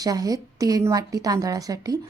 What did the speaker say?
आहेत 3 वाटी तांदळासाठी.